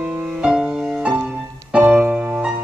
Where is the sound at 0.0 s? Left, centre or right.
Centre.